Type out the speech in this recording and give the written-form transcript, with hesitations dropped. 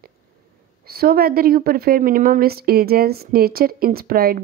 So whether you prefer minimalist elegance, nature-inspired